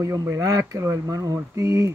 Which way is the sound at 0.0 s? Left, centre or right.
Right.